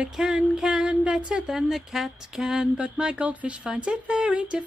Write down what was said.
Can, can, better than the cat can, but my goldfish finds it very difficult.